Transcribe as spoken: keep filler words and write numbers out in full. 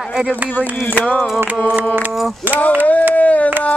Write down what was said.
É de vivo de jogo. Laue.